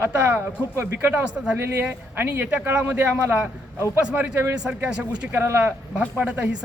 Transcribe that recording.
आता खूप बिकट अवस्था झालेली आहे आणि येत्या काळामध्ये आम्हाला उपासमारीच्या वेळेसारख्या अशा गोष्टी करायला भाग पाडत आहे. ही.